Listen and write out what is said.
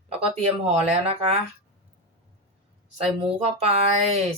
เราก็เตรียมห่อแล้วนะคะ ใส่หมูเข้าไป